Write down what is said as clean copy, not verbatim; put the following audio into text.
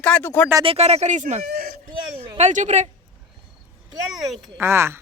કા તું ખોટા દેકારા કરીશ માં? હાલ ચૂપ રે. હા.